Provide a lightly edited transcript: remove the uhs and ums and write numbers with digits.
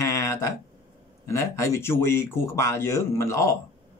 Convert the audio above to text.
រតើណា ហើយវាជួយខួរក្បាលយើងមិនល្អ។